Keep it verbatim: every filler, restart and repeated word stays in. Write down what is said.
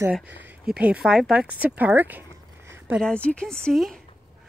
Uh, you pay five bucks to park, but as you can see,